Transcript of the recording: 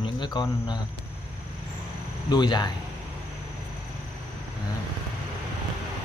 Những cái con đuôi dài. Đó.